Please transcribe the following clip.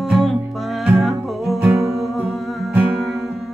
Panahon.